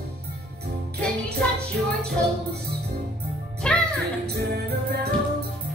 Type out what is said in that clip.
Can you touch your toes? Turn! Can you turn around?